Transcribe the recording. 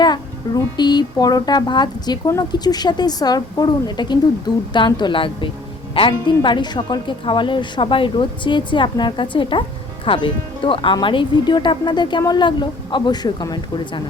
রুটি, পরোটা, ভাত যে কোনো কিছুর সাথে সার্ভ করুন, এটা কিন্তু দুর্দান্ত লাগবে। একদিন বাড়ির সকলকে খাওয়ালে সবাই রোজ চেয়ে চেয়ে আপনার কাছে এটা খাবে। তো আমার এই ভিডিওটা আপনাদের কেমন লাগলো অবশ্যই কমেন্ট করে জানাবেন।